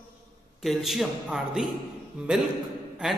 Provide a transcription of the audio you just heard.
calcium are the milk and